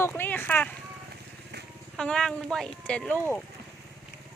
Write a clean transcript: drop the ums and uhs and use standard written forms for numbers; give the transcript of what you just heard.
กนี่ค่ะ ข้างล่างด้วย7 ลูก